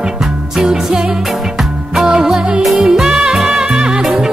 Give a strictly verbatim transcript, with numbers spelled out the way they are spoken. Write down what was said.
To take away my.